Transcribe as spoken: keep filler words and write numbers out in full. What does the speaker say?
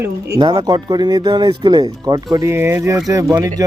না না, কটকটি নিতে হবে না স্কুলে, কটকটি এ যে হচ্ছে বনির জন্য।